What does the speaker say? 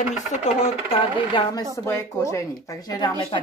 Místo toho tady dáme svoje koření, takže dáme tady.